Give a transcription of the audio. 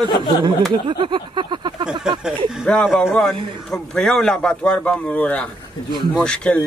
بیا به وروره په یو لابراتوار به هم وروره مشکل.